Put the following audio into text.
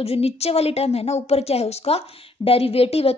जो नीचे वाली टर्म है ना, ऊपर क्या है उसका डेरिवेटिव है।